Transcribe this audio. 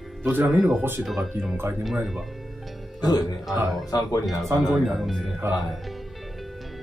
どちらの犬が欲しいとかっていうのも書いてもらえれば。そうですね。参考になる。参考になるんで、はい。